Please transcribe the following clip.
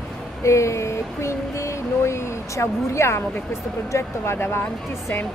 E quindi noi ci auguriamo che questo progetto vada avanti sempre.